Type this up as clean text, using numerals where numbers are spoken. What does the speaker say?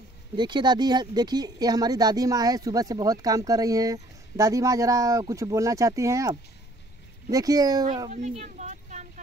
देखिए दादी, देखिए ये हमारी दादी माँ है, सुबह से बहुत काम कर रही हैं। दादी माँ ज़रा कुछ बोलना चाहती हैं आप? देखिए।